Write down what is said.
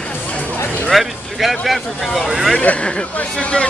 You ready? You gotta dance with me though. You ready? This shit's gonna